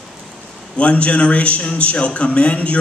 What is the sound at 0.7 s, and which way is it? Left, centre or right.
A man's voice, left.